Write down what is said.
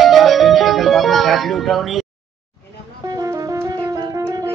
બાપુ ઠાઠડી ઉઠાવવાની.